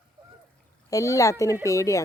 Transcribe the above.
എല്ലാത്തിനും പേടിയാണ്.